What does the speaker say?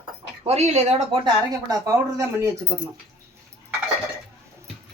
பொரியல் இதோட போட்டு அரைக்கக்கூடாது, பவுட்ரு தான் பண்ணி வச்சுக்கணும்.